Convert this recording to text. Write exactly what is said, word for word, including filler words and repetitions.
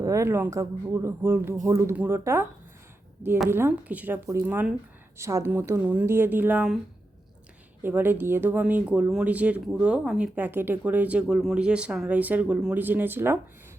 এবারে লঙ্কা গুঁড়ো, হলুদ হলুদ গুঁড়োটা দিয়ে দিলাম, কিছুটা পরিমাণ স্বাদ মতো নুন দিয়ে দিলাম। এবারে দিয়ে দেবো আমি গোলমরিচের গুঁড়ো। আমি প্যাকেটে করে যে গোলমরিচের সানরাইজের গোলমরিচ এনেছিলাম।